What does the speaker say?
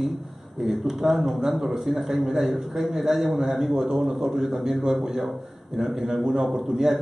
Tú estabas nombrando recién a Jaime Araya. Jaime Araya, bueno, es amigo de todos nosotros, yo también lo he apoyado en alguna oportunidad.